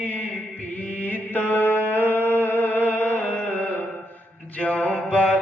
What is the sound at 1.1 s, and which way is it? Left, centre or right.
Mantra, left.